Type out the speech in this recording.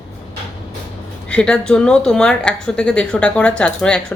সেটার জন্য তোমার 100 থেকে 150 টাকা ওরা চার্জ করে, 100।